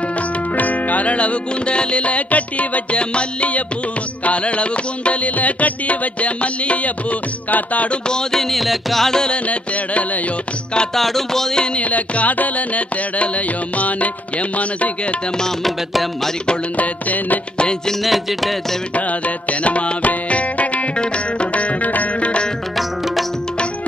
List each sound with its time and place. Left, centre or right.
0.6 s music: left
8.1 s music: centre
9.1 s music: centre
11.0 s music: centre
11.5 s music: left
11.8 s music: left
16.7 s music: left
18.0 s music: centre
18.9 s music: left